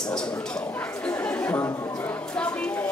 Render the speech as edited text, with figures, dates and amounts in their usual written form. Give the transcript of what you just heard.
Aus meinem Traum. Mann.